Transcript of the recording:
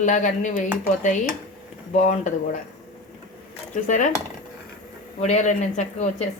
లాగా అన్నీ వేగిపోతాయి, బాగుంటుంది కూడా. చూసారా, వడియాలు నేను చక్కగా వచ్చేసి.